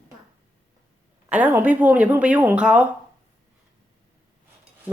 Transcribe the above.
อันนั้นของพี่ภูมิอย่าเพิ่งไปยุ่งของเขา